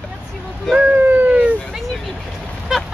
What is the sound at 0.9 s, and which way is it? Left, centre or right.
Speech, right.